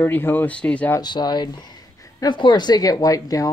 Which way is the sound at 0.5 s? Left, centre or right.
Centre.